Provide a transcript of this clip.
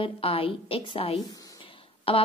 I X I. अब।